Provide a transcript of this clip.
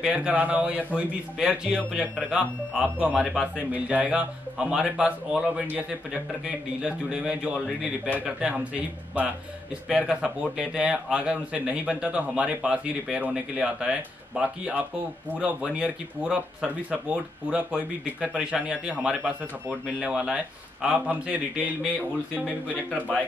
Repair कराना हो या कोई भी स्पेयर चाहिए हो प्रोजेक्टर का, आपको हमारे पास से मिल जाएगा। हमारे पास ऑल ओवर इंडिया से प्रोजेक्टर के डीलर्स जुड़े हुए हैं जो ऑलरेडी रिपेयर करते हैं, हमसे ही स्पेयर का सपोर्ट लेते हैं। अगर उनसे नहीं बनता तो हमारे पास ही रिपेयर होने के लिए आता है। बाकी आपको पूरा 1 ईयर की पूरा सर्विस सपोर्ट, पूरा कोई भी दिक्कत परेशानी आती है हमारे पास से सपोर्ट मिलने वाला है। आप हमसे रिटेल में, होलसेल में भी प्रोजेक्टर बाय।